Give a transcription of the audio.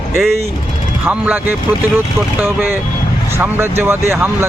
এই হামলাকে প্রতিরোধ করতে হবে, সাম্রাজ্যবাদী হামলা।